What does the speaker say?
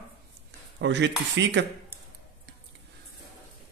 Olha o jeito que fica.